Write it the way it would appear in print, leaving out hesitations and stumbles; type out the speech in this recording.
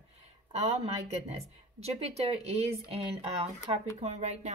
Oh my goodness. Jupiter is in Capricorn right now.